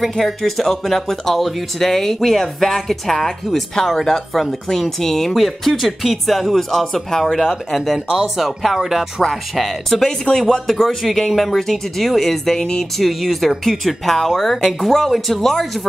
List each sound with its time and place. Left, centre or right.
0.2 s speech: centre
10.0 s speech: centre
12.9 s speech: centre